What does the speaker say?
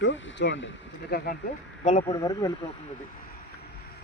చూడండి, చిన్నకాకాని టు గొల్లపూడి వరకు వెళ్ళిపోతుంది ఇది.